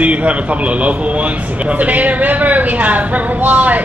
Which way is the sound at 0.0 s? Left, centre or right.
Right.